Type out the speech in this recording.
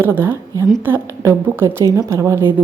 కుదరదా? ఎంత డబ్బు ఖర్చయినా పర్వాలేదు.